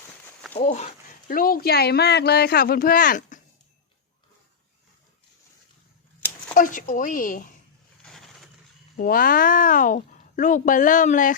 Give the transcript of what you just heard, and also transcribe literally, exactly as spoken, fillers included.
โอ้ลูกใหญ่มากเลยค่ะเพื่อนๆ โอ้ยโอ้ย ว้าว ลูกเบอเริ่มเลย